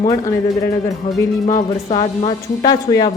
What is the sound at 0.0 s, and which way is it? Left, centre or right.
Speech, centre.